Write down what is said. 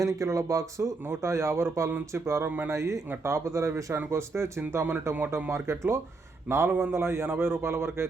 15 కిలోల బాక్సు 150 రూపాయల నుంచి ప్రారంభమైనాయి. ఇంకా టాప్ ధర విషయానికి వస్తే చింతామణి టమోటా మార్కెట్లో 480 రూపాయల వరకు.